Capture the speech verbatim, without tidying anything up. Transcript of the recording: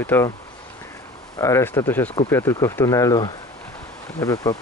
To, a reszta to się skupia tylko w tunelu, żeby po